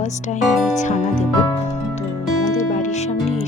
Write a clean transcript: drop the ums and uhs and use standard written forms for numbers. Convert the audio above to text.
First time আমি ছানা দেবো। তো আমাদের বাড়ির সামনে।